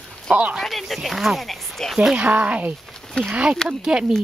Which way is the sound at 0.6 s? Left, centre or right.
Centre.